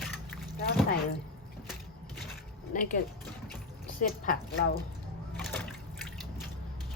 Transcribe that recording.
ก็ใส่ ในกระ เซตผักเรา